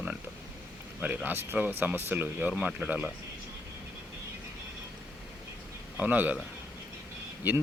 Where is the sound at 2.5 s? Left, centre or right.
Centre.